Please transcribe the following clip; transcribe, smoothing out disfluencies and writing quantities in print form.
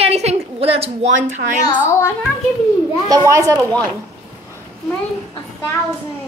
Anything that's 1 time? No, I'm not giving you that. Then why is that a 1? Mine 1,000.